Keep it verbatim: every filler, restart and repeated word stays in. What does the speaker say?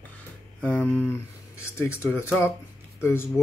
Um, sticks to the top. There's